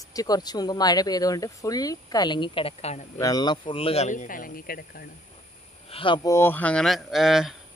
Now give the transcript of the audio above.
കുറച്ച് മുമ്പ് മഴ പെയ്തുകൊണ്ട് ഫുൾ കലങ്ങി കിടക്കാണ്. വെള്ളം ഫുള്ള് കലങ്ങി കിടക്കാണ്. അപ്പോൾ അങ്ങനെ.